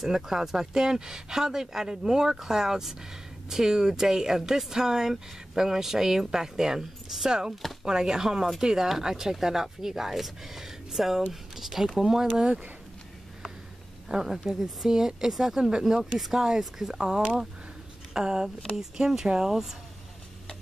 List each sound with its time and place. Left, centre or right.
0.1 s speech: centre
14.0 s speech: centre
16.4 s speech: centre